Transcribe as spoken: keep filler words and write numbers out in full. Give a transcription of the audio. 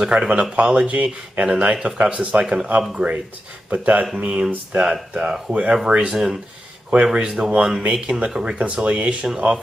A card of an apology, and a Knight of Cups is like an upgrade, but that means that uh, whoever is in, whoever is the one making the reconciliation offer.